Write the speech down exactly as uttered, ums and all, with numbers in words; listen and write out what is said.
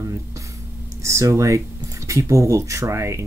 So, like, people will try.